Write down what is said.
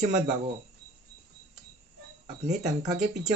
मत भागो, अपनी तनख्वाह के पीछे।